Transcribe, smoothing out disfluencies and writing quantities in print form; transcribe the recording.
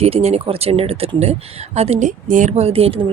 ഞാൻ കുറച്ച് എണ്ണ എടുത്തിട്ടുണ്ട്. അതിന്റെ നേർപകുതിയായിട്ട് നമ്മൾ